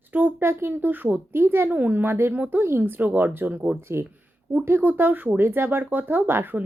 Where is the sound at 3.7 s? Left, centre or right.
Right.